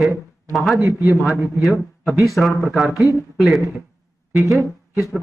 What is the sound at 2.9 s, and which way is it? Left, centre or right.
Speech, left.